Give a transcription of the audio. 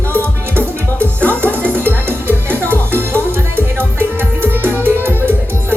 น้องมีบ่มีบ่น้องคนจะสีละดีเหลือแต่ต่อของอะไรให้น้องแต่งกันที่สิกันเตแต่เพื่อใส่